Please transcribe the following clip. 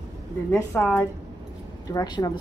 Then this side, direction of the